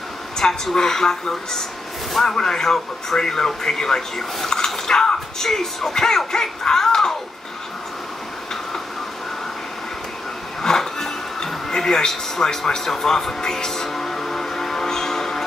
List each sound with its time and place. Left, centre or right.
0.4 s a woman's voice: left
0.7 s speech: centre
10.6 s music: centre
12.8 s speech: centre
13.7 s music: centre